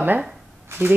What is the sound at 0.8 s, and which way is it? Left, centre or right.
Speech, right.